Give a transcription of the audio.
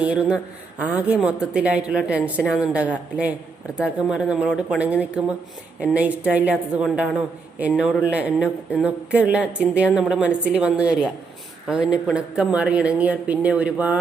നീറുന്ന ആകെ മൊത്തത്തിലായിട്ടുള്ള ടെൻഷനാണ് ഉണ്ടാകുക അല്ലേ? ഭർത്താക്കന്മാർ നമ്മളോട് പിണങ്ങി നിൽക്കുമ്പോൾ എന്നെ ഇഷ്ടമില്ലാത്തത് കൊണ്ടാണോ എന്നോടുള്ള എന്നൊക്കെയുള്ള ചിന്തയാണ് നമ്മുടെ മനസ്സിൽ വന്നു കയറുക. അതിനെ പിണക്കം മാറി ഇണങ്ങിയാൽ പിന്നെ ഒരുപാട്.